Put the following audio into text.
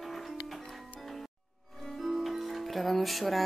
Pra ela não chorar.